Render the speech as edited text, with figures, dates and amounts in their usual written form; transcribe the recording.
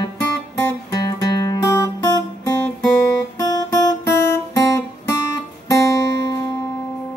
(no speech)